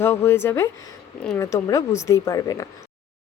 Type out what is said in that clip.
হয়ে যাবে, তোমরা বুঝতেই পারবে না।